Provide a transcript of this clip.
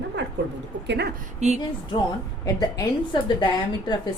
ಮಾಡ್ಕೊಳ್ಬೋದು, ಓಕೆನಾ? ಈ drawn at the ends of the diameter of a.